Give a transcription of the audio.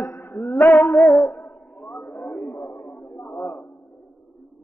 أسلموا.